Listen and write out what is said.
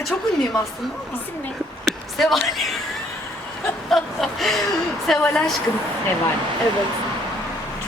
Çok ünlüyüm aslında ama. İsim ne? Seval. Seval Aşkın. Seval. Evet.